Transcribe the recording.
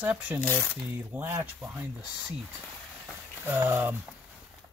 Exception at the latch behind the seat.